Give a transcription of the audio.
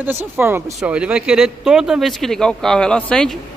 Dessa forma, pessoal, ele vai querer toda vez que ligar o carro ela acende.